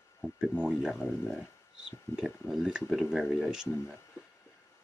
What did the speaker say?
A bit more yellow in there, so you can get a little bit of variation in there.